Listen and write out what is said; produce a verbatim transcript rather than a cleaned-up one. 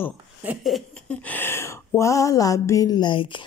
Wahala be like.